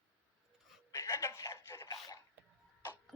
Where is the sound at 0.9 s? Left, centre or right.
Left.